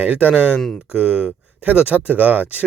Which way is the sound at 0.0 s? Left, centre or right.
Right.